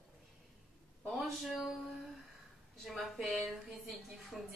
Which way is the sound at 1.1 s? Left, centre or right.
Centre.